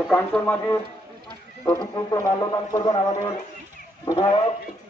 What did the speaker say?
কাঞ্চন মাঝির প্রতিকৃতিতে মাল্যদান করবেন আমাদের বিধায়ক।